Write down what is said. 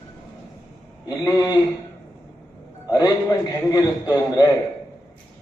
ಇಲ್ಲಿ ಅರೇಂಜ್ಮೆಂಟ್ ಹೆಂಗಿರುತ್ತೆ ಅಂದರೆ.